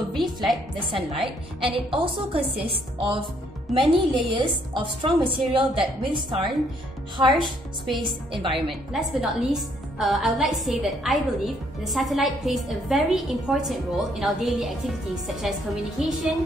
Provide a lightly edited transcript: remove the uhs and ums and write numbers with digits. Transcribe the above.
Reflect the sunlight, and it also consists of many layers of strong material that withstand harsh space environment. Last but not least, I would like to say that I believe the satellite plays a very important role in our daily activities such as communication.